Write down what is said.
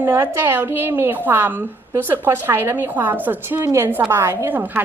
เนื้อเจลที่มีความรู้สึกพอใช้แล้วมีความสดชื่นเย็นสบายที่สำคัญ